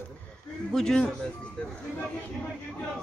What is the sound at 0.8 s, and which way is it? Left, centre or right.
Speech, centre.